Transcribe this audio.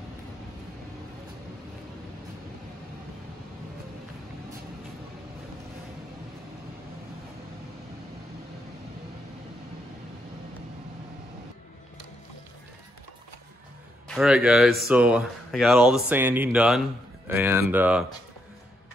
All right guys, so I got all the sanding done, and